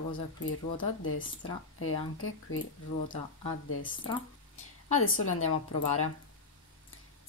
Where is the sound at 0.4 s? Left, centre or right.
Left.